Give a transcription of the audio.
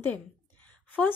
Them. First.